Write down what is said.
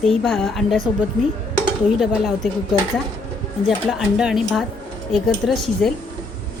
तेही अंड्यासोबत मी तोही डबा लावते कुकरचा, म्हणजे आपला अंडा आणि भात एकत्र शिजेल.